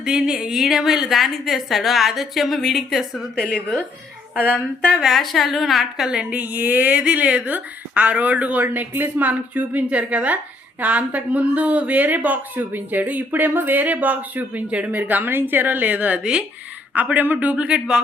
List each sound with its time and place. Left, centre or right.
0.0 s a woman's voice: centre
3.3 s a woman's voice: centre
4.9 s a woman's voice: centre
6.1 s speech: centre